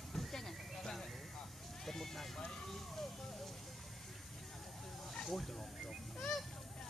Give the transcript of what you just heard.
ចេញ គាត់មុតដៃអូច្រឡំច្រឡំ។